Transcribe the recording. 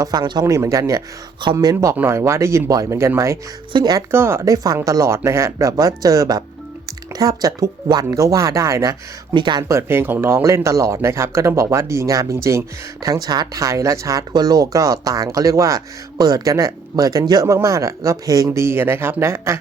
ฟังช่องนี้เหมือนกันเนี่ยคอมเมนต์บอกหน่อยว่าได้ยินบ่อยเหมือนกันไหมซึ่งแอดก็ได้ฟังตลอดนะฮะแบบว่าเจอแบบ แทบจะทุกวันก็ว่าได้นะ มีการเปิดเพลงของน้องเล่นตลอดนะครับ ก็ต้องบอกว่าดีงามจริงๆ ทั้งชาร์ตไทยและชาร์ตทั่วโลกก็ต่างเขาเรียกว่าเปิดกันเน่ะเปิดกันเยอะมากๆอ่ะก็เพลงดีนะครับนะอ่ะ